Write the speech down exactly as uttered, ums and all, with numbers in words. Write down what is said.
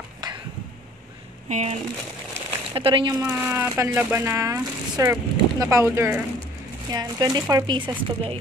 Ayan. Ito rin yung mga panlaban na surf na powder. Ayan, twenty-four pieces to guys.